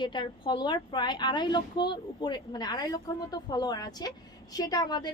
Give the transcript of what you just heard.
এটার ফলোয়ার প্রায় 2.5 লক্ষর উপরে, মানে 2.5 লক্ষর মতো ফলোয়ার আছে। সেটা আমাদের।